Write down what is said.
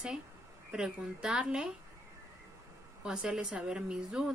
Preguntarle o hacerle saber mis dudas.